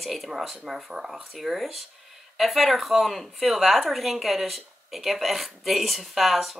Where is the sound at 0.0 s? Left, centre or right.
Centre.